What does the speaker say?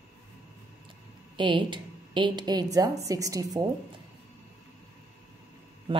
8, 8 8 are 64.